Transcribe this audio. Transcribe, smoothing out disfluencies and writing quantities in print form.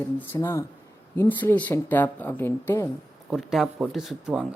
இருந்துச்சுன்னா insulation tape அப்படின்ட்டு ஒரு டேப் போட்டு சுற்றுவாங்க.